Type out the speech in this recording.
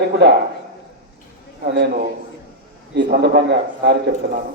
కూడా నేను ఈ సందర్భంగా సారి చెప్తున్నాను.